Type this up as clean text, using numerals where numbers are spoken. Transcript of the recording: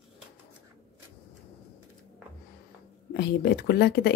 اهي بقت كلها كده.